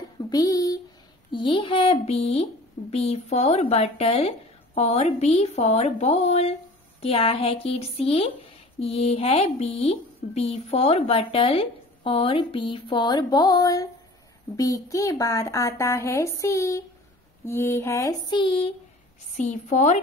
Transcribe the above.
B, ये है B, B for bottle और B for ball. क्या है किड्स ये? ये है B, B for bottle और B for ball. B के बाद आता है सी, ये है सी, सी फॉर।